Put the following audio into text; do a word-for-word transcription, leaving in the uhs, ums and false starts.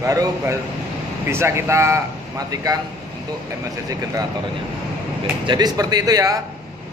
Baru bisa kita matikan untuk emergency generatornya. Oke, jadi seperti itu ya.